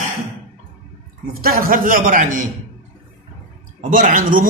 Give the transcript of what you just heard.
مفتاح الخريطة ده عبارة عن إيه؟ عبارة عن رموز.